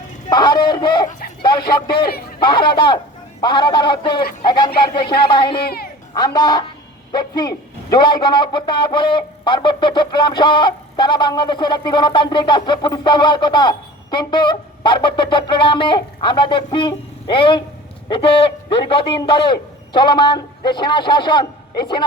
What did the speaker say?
পাহাড়ের যে দর্শকদের পাহারাদার হচ্ছে এখানকার যে সেনাবাহিনী। আমরা দেখছি জুলাই গণ অভ্যুত্থানের পরে পার্বত্য চট্টগ্রাম সহ সারা বাংলাদেশের একটি গণতান্ত্রিক রাষ্ট্র প্রতিষ্ঠা হওয়ার কথা, কিন্তু পার্বত্য চট্টগ্রামে আমরা দেখছি এই যে দীর্ঘদিন ধরে চলমান যে সেনা শাসন, এই সেনা।